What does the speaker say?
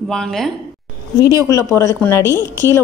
வாங்க. வீடியோக்குள்ளே போகிறதுக்கு முன்னாடி கீழே